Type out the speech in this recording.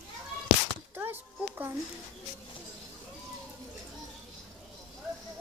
To je spukano.